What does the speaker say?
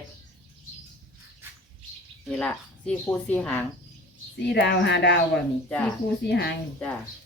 นี่ละสี่คู่สี่หาง สี่ดาวห้าดาวบ่นี่ จ้า สี่คู่สี่หางนี่ จ้า